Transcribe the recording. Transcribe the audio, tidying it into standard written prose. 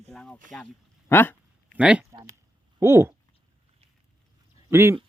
กำลังออกจันทร์ ฮะ ไหน จันทร์ โอ้ นี่